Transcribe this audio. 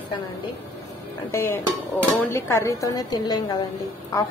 అండి. అంటే ఓన్లీ కర్రీతోనే తినలేం కదండి. హాఫ్.